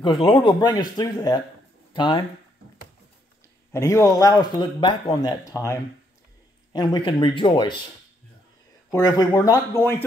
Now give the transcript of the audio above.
Because the Lord will bring us through that time, and He will allow us to look back on that time, and we can rejoice. Where if we were not going through